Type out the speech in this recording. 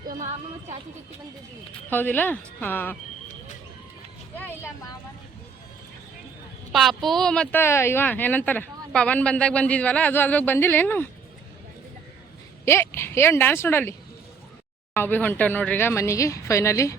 ಹೌದಿಲ್ಲ? ಹಾಂ, ಪಾಪು ಮತ್ತು ಇವ ಏನಂತಾರ, ಪವನ್ ಬಂದಾಗ ಬಂದಿದ್ವಲ್ಲ, ಅದು ಅದ್ರಾಗ ಬಂದಿಲ್ಲ ಏನು? ಏ, ಏನು ಡ್ಯಾನ್ಸ್ ನೋಡಲ್ಲಿ. ನಾವು ಭೀ ಹೊಂಟೇವ್ ನೋಡ್ರಿ ಈಗ ಮನೆಗೆ ಫೈನಲಿ.